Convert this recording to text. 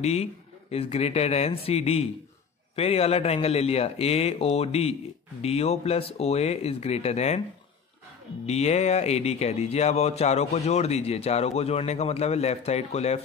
D is greater than CD। फिर ये वाला ट्रायंगल ले लिया AOD, DO plus OA is greater than DA या AD कह दीजिए। अब और चारों को जोड़ दीजिए। चारों को जोड़ने का मतलब है लेफ्ट साइड को लेफ्ट।